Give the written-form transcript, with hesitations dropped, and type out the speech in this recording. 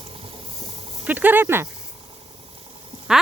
Fit करत ना.